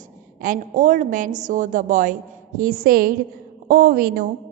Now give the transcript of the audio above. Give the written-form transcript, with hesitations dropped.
An old man saw the boy. He said, "O Vinu."